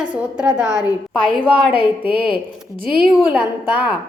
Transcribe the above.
సూత్రధారి పైవాడైతే జీవులంతా.